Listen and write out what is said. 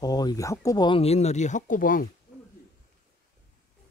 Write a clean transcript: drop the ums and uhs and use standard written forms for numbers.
이게 학고방, 옛날이 학고방.